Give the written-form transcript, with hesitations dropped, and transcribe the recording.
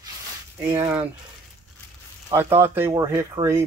And I thought they were hickory,